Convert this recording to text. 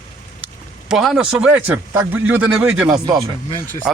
Погано, що вечір, так люди не видять нас добре. Менше.